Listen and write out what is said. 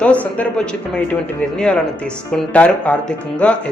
సందర్భోచితమైనటువంటి నిర్ణయాలను తీసుకుంటారు. ఆర్థికంగా